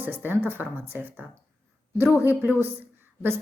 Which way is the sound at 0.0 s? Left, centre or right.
Right.